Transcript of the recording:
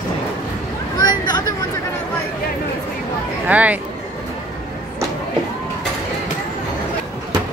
Well, then the other ones are gonna like. Yeah, no, that's what you want. All right.